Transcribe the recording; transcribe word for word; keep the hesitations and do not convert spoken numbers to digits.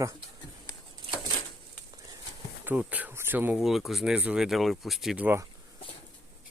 Тут в цьому вулику знизу видали пусті два.